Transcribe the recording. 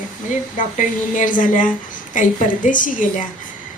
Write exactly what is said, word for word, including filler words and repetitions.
म्हणजे doctor, engineer झाल्या, काही परदेशी गेल्या.